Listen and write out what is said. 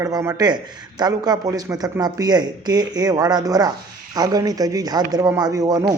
પકડવા માટે તાલુકા પોલીસ મથકના પીઆઈ કે એ વાળા દ્વારા આગળની તજવીજ હાથ ધરવામાં આવી હોવાનું.